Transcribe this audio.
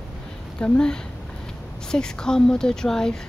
咁呢， 6 Commodore Drive。